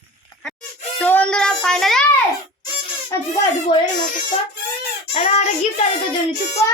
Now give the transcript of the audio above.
তো বন্ধুরা, ফাইনালে চুপ কর, একটু বলে মেসেজ কর। একটা গিফট আছে তোর জন্য, চুপ কর।